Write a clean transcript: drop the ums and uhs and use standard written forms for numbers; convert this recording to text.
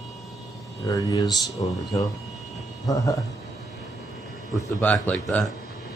It already is overkill. With the back like that.